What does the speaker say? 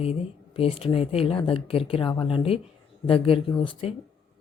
ఇది పేస్ట్ని అయితే ఇలా దగ్గరికి రావాలండి. దగ్గరికి వస్తే.